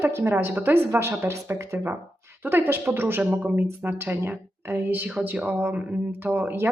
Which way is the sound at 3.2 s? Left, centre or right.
Centre.